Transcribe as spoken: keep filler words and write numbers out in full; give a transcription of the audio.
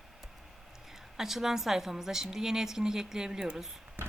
Açılan sayfamıza şimdi yeni etkinlik ekleyebiliyoruz.